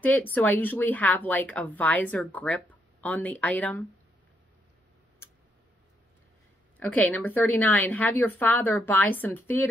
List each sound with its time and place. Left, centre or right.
0.0 s speech: centre
6.8 s speech: centre